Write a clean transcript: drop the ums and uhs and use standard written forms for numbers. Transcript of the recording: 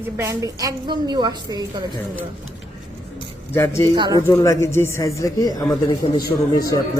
যে ব্র্যান্ডিং একদম নিউ আসছে এই কালেকশনগুলো। যার যেই ওজন লাগে, যেই সাইজ লাগে, আমাদের এখানে শোরুমে এসে আপনার।